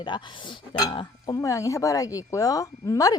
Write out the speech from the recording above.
자, 꽃 모양이 해바라기 있고요. 물마름.